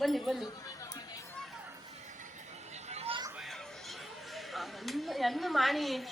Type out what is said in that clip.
ಬನ್ನಿ ಬನ್ನಿ. ಎಲ್ಲ ಮಾಡಿ.